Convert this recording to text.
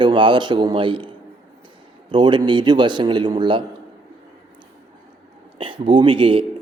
ആകർഷകവുമായി റോഡിന്റെ ഇരുവശങ്ങളിലുമുള്ള ഭൂമികയെ.